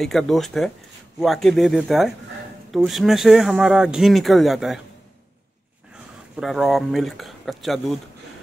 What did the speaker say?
का दोस्त है, वो आके दे देता है, तो उसमें से हमारा घी निकल जाता है, पूरा रॉ मिल्क, कच्चा दूध।